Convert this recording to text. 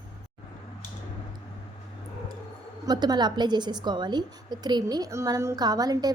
మొత్తం అలా అప్లై చేసేసుకోవాలి క్రీమ్ని. మనం కావాలంటే.